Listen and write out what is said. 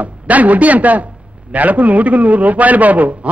దానికి వడ్డీ ఎంత? నెలకు 100కి 100 రూపాయలు బాబు.